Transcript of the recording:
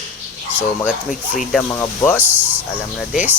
So magatmig freedom, mga boss. Alam na this.